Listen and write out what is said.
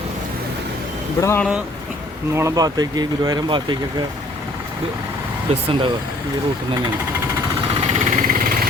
ഇവിടെ നിന്നാണ് കുന്നോളം ഭാഗത്തേക്ക്, ഗുരുവായൂരം ഭാഗത്തേക്കൊക്കെ ബസ് ഉണ്ടാവുക. ഈ റൂട്ടിൽ തന്നെയാണ്.